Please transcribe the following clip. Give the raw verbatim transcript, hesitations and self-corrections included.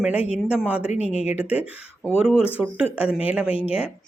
மேலே இந்த மாதிரி நீங்கள் எடுத்து ஒரு ஒரு சொட்டு அது மேலே வைங்க.